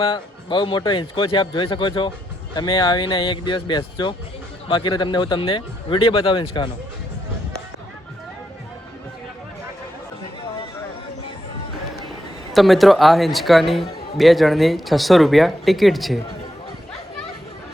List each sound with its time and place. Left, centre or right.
0.0 s a man's voice: centre
12.5 s speech: centre